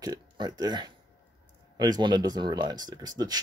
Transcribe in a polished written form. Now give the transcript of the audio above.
Kit right there. At least one that doesn't rely on stickers. The